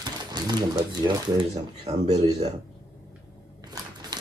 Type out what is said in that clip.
نمی‌دونم باید زیاد بریزم کم بریزم.